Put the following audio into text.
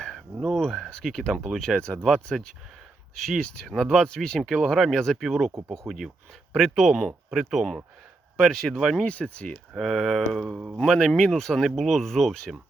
Ну, скільки там виходить? 26 на 28 кілограм я за півроку похудів. При тому, перші 2 місяці в мене мінуса не було зовсім.